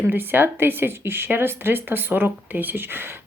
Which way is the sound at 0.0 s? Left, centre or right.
Right.